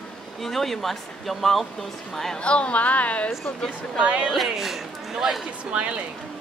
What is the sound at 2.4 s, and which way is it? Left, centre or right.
Speech, left.